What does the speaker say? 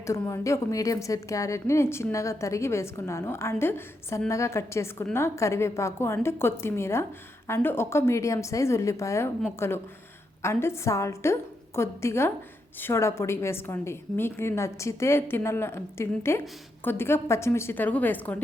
తురుము అండి. ఒక మీడియం సైజ్ క్యారెట్ని నేను చిన్నగా తరిగి వేసుకున్నాను. అండ్ సన్నగా కట్ చేసుకున్న కరివేపాకు అండ్ కొత్తిమీర అండ్ ఒక మీడియం సైజ్ ఉల్లిపాయ ముక్కలు అండ్ సాల్ట్, కొద్దిగా సోడా పొడి వేసుకోండి. మీకు నచ్చితే తింటే కొద్దిగా పచ్చిమిర్చి తరుగు వేసుకోండి.